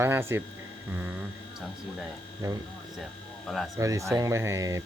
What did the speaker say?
150 สั่งซื้อได้ เดี๋ยว แซ่บปลาร้า ก็สิส่งไปให้